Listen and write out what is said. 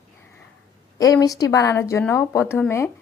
এই মিষ্টি বানানোর জন্য প্রথমে